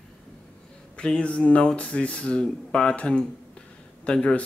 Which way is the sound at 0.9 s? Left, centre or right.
Left.